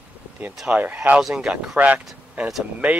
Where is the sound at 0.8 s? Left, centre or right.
Right.